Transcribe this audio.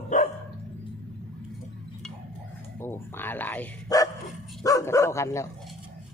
โอ้หมาหลาย ก็เข้ากันแล้ว